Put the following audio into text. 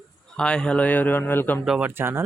Hi, hello everyone, welcome to our channel.